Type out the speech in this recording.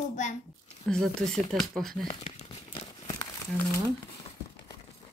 Златусі теж пахне. Ану.